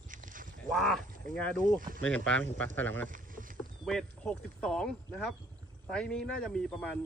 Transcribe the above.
ว้าเป็นไงดู ไม่เห็นปลาไม่เห็นปลาถอยหลังมาเลย weight 62 นะครับ ไซส์นี้น่าจะมีประมาณ